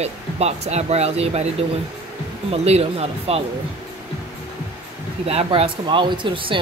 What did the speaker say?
Box eyebrows everybody doing. I'm a leader, I'm not a follower. People eyebrows come all the way to the center.